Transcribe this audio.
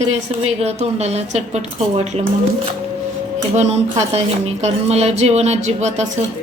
तरी असं वेगळं तोंडाला चटपट खाऊ वाटलं म्हणून हे बनवून खात आहे मी, कारण मला जेवण अजिबात असं.